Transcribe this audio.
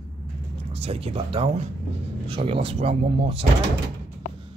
Let's take you back down, show you last round one more time.